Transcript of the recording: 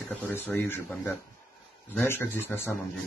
Которые своих же бомбят. Знаешь, как здесь на самом деле?